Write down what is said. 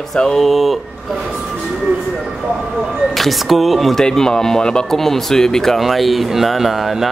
Sao Crisco, moto ayebi makambo wana, bakombo mosusu oyebika ngai na.